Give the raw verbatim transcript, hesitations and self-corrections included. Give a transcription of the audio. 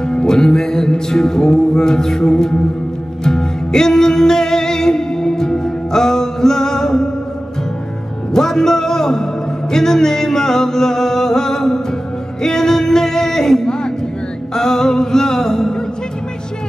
One man to overthrow. In the name of love. What more? In the name of love. In the name of love.